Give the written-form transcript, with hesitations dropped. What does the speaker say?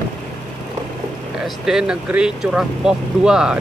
SD Negeri Curahpoh 2.